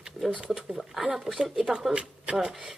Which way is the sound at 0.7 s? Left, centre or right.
Centre.